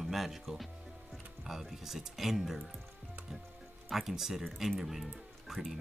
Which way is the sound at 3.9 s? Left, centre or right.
Centre.